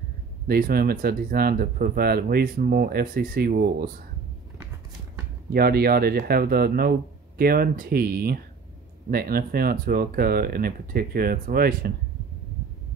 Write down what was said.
These limits are designed to provide reasonable FCC rules. Yada yada. However, no guarantee that interference will occur in a particular installation.